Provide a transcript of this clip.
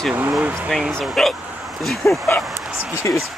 To move things around. Excuse